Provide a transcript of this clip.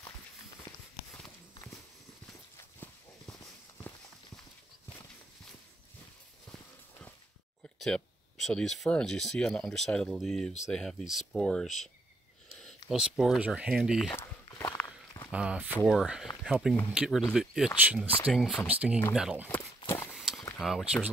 Quick tip. So these ferns you see on the underside of the leaves, they have these spores. Those spores are handy for helping get rid of the itch and the sting from stinging nettle, which there's